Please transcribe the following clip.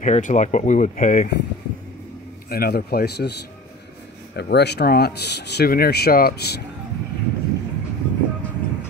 Compared to like what we would pay in other places, at restaurants, souvenir shops.